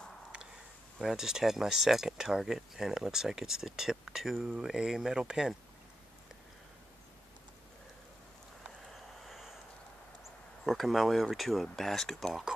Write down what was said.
Well, I just had my second target, and it looks like it's the tip to a metal pin. Working my way over to a basketball court.